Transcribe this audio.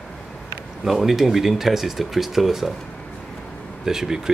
Now, only thing we didn't test is the crystals. There should be